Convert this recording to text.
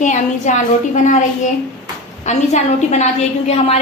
अम्मी जान रोटी बना रही है, अम्मी जान रोटी बनाती है क्योंकि हमारे।